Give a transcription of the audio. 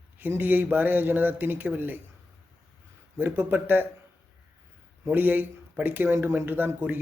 ஹிந்தியை பாரதிய ஜனதா திணிக்கவில்லை. விருப்பப்பட்ட மொழியை படிக்க வேண்டும் என்று தான்.